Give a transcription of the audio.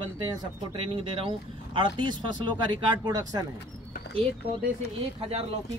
बनते हैं, सबको ट्रेनिंग दे रहा हूँ। 38 फसलों का रिकॉर्ड प्रोडक्शन है। एक पौधे से 1000 लौकी।